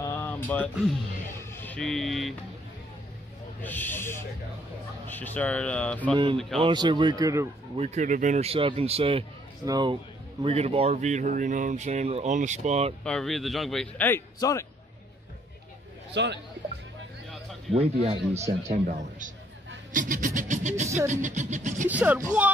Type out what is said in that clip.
But she started fucking with the cops. Honestly, we could have intercepted and say, no, we could have RV'd her, you know what I'm saying, on the spot. RV the junk bait. Hey, Sonic! Sonic! Wavy sent $10. He said what?